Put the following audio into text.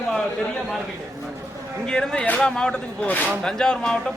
பெரிய மார்க்கெட்டு. இங்க இருந்து எல்லா மாவட்டத்துக்கும் போகுது. தஞ்சாவூர் மாவட்டம்.